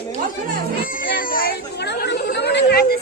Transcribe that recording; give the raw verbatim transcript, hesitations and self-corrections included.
বড় বড় মোটা মোটা।